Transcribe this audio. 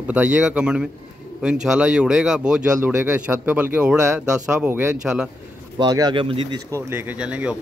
बताइएगा कमेंट में। तो इंशाल्लाह ये उड़ेगा, बहुत जल्द उड़ेगा इस छत पे, बल्कि उड़ा है, 10 साल हो गया इंशाल्लाह। वो आगे आगे मज़ीद इसको लेके चलेंगे।